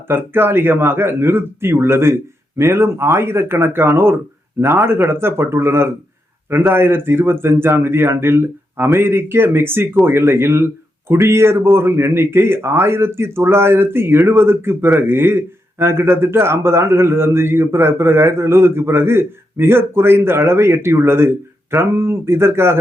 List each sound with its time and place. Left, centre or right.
0.1 s a man's voice: right